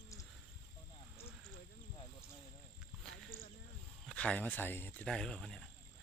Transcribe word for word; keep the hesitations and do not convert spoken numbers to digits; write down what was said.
ไข่มาใส่จะได้หรือเปล่าวะเนี่ย